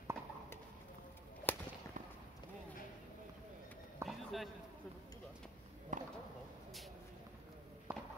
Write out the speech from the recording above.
Дизель. Ну да.